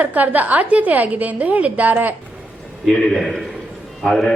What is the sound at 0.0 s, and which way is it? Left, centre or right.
A woman's voice, right.